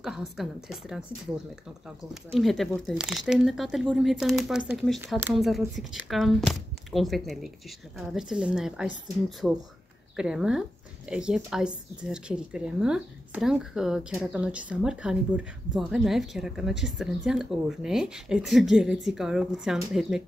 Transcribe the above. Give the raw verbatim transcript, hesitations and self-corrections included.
Կհասկանամ, թե սրանցից որ մեկն օգտագործեմ։ Իմ հետևորդները ճիշտ են նկատել, որ իմ հեծանվի պայուսակի մեջ թաց անձեռոցիկ չկա, կոնֆետն էլ եք ճիշտ նկատել։ Վերցրել եմ նաև այս սնուցող կրեմը և այս ձեռքերի կրեմը, սրանք քեռակնոջս համար, քանի որ վաղը նաև քեռակնոջս ծննդյան օրն է, այդ գեղեցիկ արարողության հետ մեկ։